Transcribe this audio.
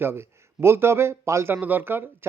হবে, বলতে হবে পাল্টানো দরকার।